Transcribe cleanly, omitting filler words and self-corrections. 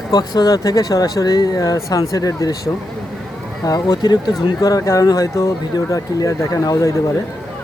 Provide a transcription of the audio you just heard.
কক্সবাজার থেকে সরাসরি সানসেটের দৃশ্য। অতিরিক্ত ঝুম করার কারণে হয়তো ভিডিওটা ক্লিয়ার দেখা নাও যাইতে পারে।